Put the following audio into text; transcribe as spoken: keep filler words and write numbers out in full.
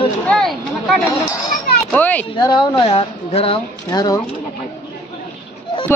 ओए। इधर आओ ना यार, इधर आओ, यहाँ रहो।